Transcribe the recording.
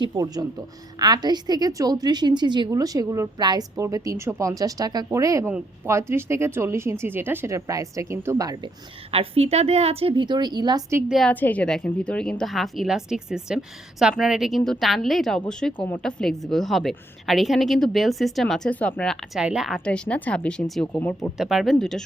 পর্যন্ত। 28 থেকে 34 ইঞ্চি যেগুলো, সেগুলোর প্রাইস পড়বে 350 টাকা করে এবং 35 থেকে 40 ইঞ্চি যেটা, সেটার প্রাইসটা কিন্তু বাড়বে। আর ফিতা দেওয়া আছে, ভিতরে ইলাস্টিক দেওয়া আছে। এই যে দেখেন, ভিতরে কিন্তু half elastic system. So আপনারা এটা কিন্তু টানলে এটা অবশ্যই কোমরটা ফ্লেক্সিবল হবে। আর এখানে কিন্তু বেল সিস্টেম আছে। সো আপনারা চাইলে 28 না 26 ইঞ্চিও কোমর পড়তে পারবেন। দুইটা।